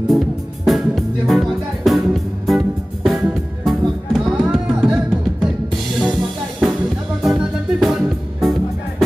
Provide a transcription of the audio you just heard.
Jehovah guide. Ah, there go. Hey, Jehovah guide, you never gonna let me fall.